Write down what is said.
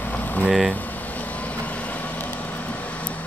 Nee.